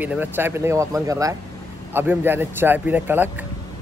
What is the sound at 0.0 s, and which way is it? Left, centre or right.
Speech, centre.